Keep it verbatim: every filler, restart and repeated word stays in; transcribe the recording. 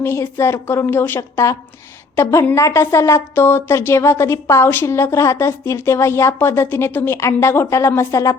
तुम्ही हे सर्व करून घेऊ शकता. तर भन्नाट असा लागतो. तर जेव्हा कधी पाव शिल्लक राहत असतील तेव्हा या पद्धतीने तुम्ही अंडा घोटाला मसाला.